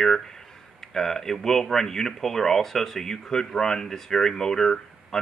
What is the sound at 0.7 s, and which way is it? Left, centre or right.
Speech, centre.